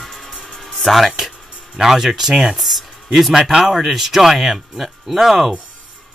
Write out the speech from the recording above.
Sonic, now's your chance. Use my power to destroy him. No.